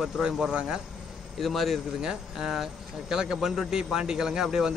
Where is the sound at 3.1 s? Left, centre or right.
Centre.